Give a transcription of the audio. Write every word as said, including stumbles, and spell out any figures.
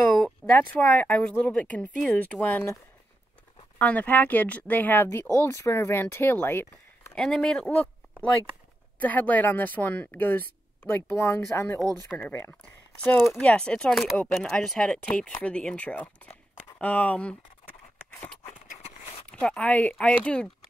So that's why I was a little bit confused when on the package they have the old Sprinter van taillight, and they made it look like the headlight on this one goes, like, belongs on the old Sprinter van. So yes, it's already open. I just had it taped for the intro. Um, but I, I do